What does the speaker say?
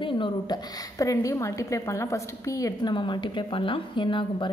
இன்னொரு ரூட்டை. இப்போ ரெண்டையும் மல்டிப்ளை பண்ணலாம். ஃபஸ்ட்டு பி எடுத்து நம்ம மல்டிப்ளை பண்ணலாம். என்ன ஆகும் பாருங்க.